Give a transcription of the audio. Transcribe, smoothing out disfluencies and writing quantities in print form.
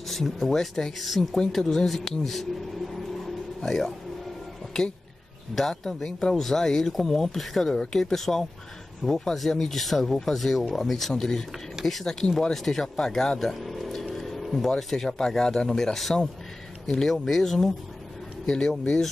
O STR 50215. Aí, ó. Ok? Dá também para usar ele como amplificador, ok, pessoal? Eu vou fazer a medição, dele. Esse daqui, embora esteja apagada a numeração, ele é o mesmo.